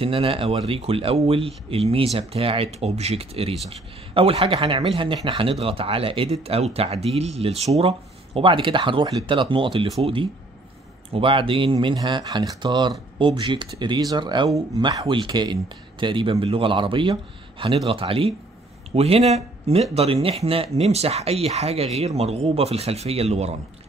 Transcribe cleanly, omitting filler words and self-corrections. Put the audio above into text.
ان أنا اوريكم الأول الميزة بتاعه Object Eraser. أول حاجة هنعملها ان إحنا هنضغط على Edit أو تعديل للصورة، وبعد كده هنروح للثلاث نقط اللي فوق دي، وبعدين منها هنختار Object Eraser أو محو الكائن تقريبا باللغة العربية. هنضغط عليه، وهنا نقدر ان إحنا نمسح اي حاجة غير مرغوبة في الخلفية اللي ورانا.